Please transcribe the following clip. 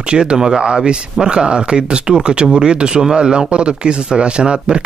Ujeedda magacaabis: markaan arkay dastuurka Jamhuuriyadda Somaliland qodobkiisa 90aad.